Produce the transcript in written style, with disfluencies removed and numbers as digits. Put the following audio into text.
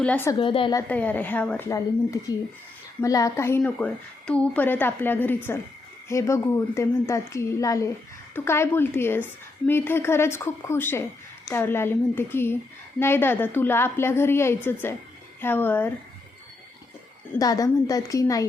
तुला सगळं द्यायला तयार आहे. ह्यावर लाली म्हणते की मला काही नको आहे, तू परत आपल्या घरी चल. हे बघून ते म्हणतात की लाले, तू काय बोलतीयस, मी इथे खरंच खूप खुश आहे. त्यावर लाली म्हणते की नाही दादा, तुला आपल्या घरी यायचंच आहे. ह्यावर दादा म्हणतात की नाही.